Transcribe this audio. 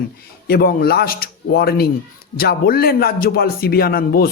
এবং last warning, যা বললেন রাজ্যপাল সিভি আনন্দ বোস।